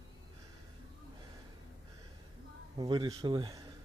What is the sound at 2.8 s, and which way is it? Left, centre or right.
Speech, centre.